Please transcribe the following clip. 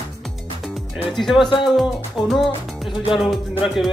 Si se va asado o no, eso ya lo tendrá que ver.